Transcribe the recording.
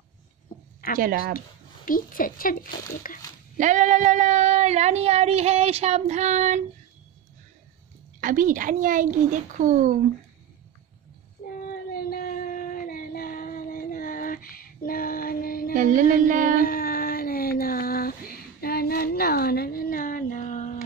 चलो आप पीठ से अच्छा दिखाई देगा। ला ला ला ला ला, रानी आ रही है, सावधान। अभी रानी आएगी, देखो। ना ना ना ना ना ना ना ला ला ला। ना ना ना ना ना ना ना।